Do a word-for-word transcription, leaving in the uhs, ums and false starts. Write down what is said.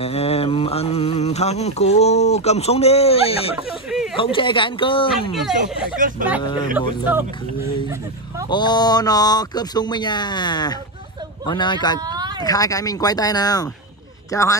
Em ăn thắng cô cầm xuống đi, không che cả ăn cơm. Mơ một lần cười. Ô, nó cướp súng mấy nhà. Hôm nay cả hai cái mình quay tay nào. Chào hai.